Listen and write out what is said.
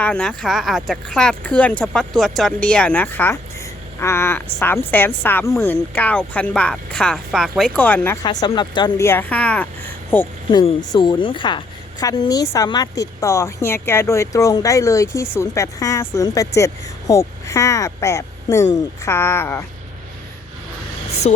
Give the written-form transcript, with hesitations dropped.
นะคะ อาจจะคลาดเคลื่อนเฉพาะตัวจอห์นเดียร์นะคะ339,000 บาทค่ะ ฝากไว้ก่อนนะคะสำหรับจอห์นเดียร์5610 ค่ะ คันนี้สามารถติดต่อเฮียแกโดยตรงได้เลยที่ 0850876581 ค่ะ